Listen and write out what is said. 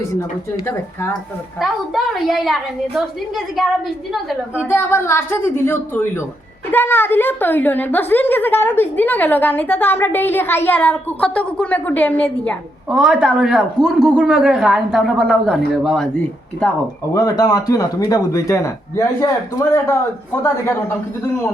না, বুঝছো? ইটা বেকার, ইটা বেকার। তা উদ্ধার লইয়া আইলা কেনে? 10 দিন গেছে গি, আরো 20 দিনও গেল। ইটা আবার লাস্টে দি দিলেও তো অইলো। ইটা না দিলেও তো অইলো না। 10 দিন গেছে গি, আরো 20 দিনও গেল গান। ইটা তো আমরা ডেইলি খাই আর কত কুকুর মেকুর এমনে দিয়া। ওই তালই সাব, কোন কুকুর মেকুরে খায়, তা আমরা পারলাও জানি রে বাবাজি, কিতা কও? ওগা বেটা মাতিও না, তুমি ইটা বুঝবাইতায় না। বিয়াই সাহেব, তোমার একটা কথা জিজ্ঞাসা করতাম, কিছুদিন।